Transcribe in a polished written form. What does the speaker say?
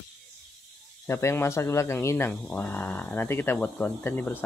Siapa yang masak di belakang? Inang. Wah, nanti kita buat konten nih bersama.